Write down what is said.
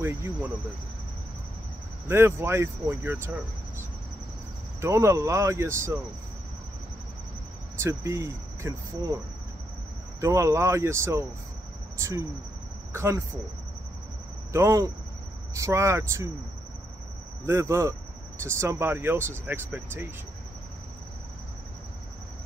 Way you want to live it. Live life on your terms. Don't allow yourself to be conformed. Don't allow yourself to conform. Don't try to live up to somebody else's expectation.